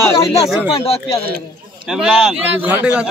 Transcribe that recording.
ଏ ଲାଲ।